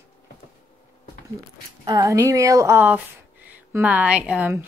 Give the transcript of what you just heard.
An email of my